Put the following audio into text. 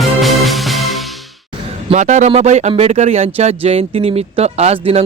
माता रमाबाई आंबेडकर यांच्या जयंतीनिमित्त आज दिनांक.